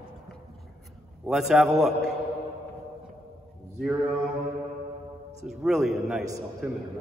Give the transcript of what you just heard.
Let's have a look. 0. This is really a nice altimeter.